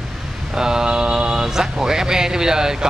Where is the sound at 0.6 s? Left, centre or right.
Centre.